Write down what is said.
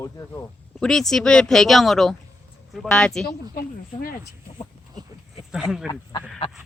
우리 집을 배경으로 가야지. 동그리 동그리 해야지.